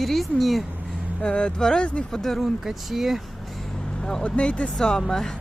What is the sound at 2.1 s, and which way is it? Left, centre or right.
Speech, centre.